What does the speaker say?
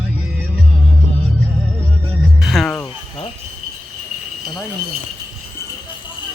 हो. नाही.